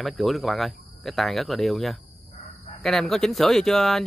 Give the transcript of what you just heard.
Mét rưỡi luôn các bạn ơi. Cái tàn rất là đều nha. Cái này mình có chỉnh sửa gì chưa anh?